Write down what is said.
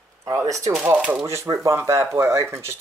Alright, they're still hot, but we'll just rip one bad boy open just